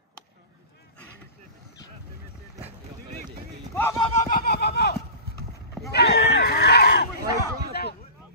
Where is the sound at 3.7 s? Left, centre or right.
Centre.